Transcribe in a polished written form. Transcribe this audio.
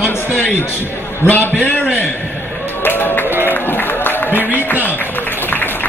On stage, Rabere Birita.